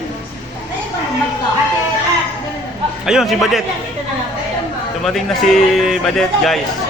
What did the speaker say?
Ayun, si Badet. Dumating na si Badet, guys.